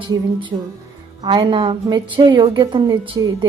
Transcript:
జీవించు. ఆయన మెచ్చే యోగ్యతనిచ్చి.